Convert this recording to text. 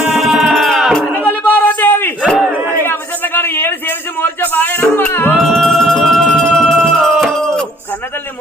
కన్నతల్లి పార్వతీదేవి అవసర కాడ ఏడు చేసి మోర్చ బాయనమ్మ. కన్నతల్లి.